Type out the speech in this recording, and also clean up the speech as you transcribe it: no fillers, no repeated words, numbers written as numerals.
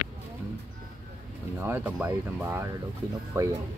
Mình nói tầm bậy tầm bạ rồi đôi khi nó phiền.